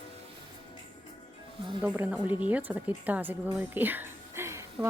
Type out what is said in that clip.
Добре на олів'є, це такий тазик великий.